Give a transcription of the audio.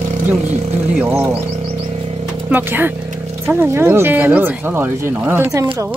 Dùng gì tôi liều. Một cái sao là nhớ che sao là trên nó. Tôi xem rồi.